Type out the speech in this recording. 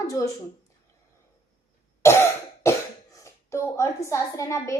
જોશું. તો અર્થશાસ્ત્રના બે